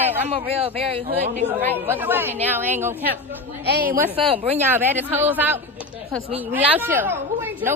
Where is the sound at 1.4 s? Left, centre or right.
Centre.